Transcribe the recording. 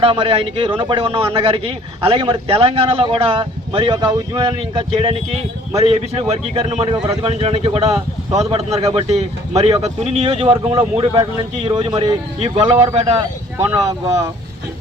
మరి ఆయనకి రుణపడి ఉన్నాం అన్నగారికి. అలాగే మరి తెలంగాణలో కూడా మరి ఒక ఉద్యమాన్ని ఇంకా చేయడానికి మరి A B C D వర్గీకరణ మనకు ప్రతిపాదించడానికి కూడా తోడ్పడుతున్నారు. కాబట్టి మరి ఒక తుని నియోజకవర్గంలో 3 పేటల నుంచి ఈరోజు మరి ఈ గొల్లవారిపేట.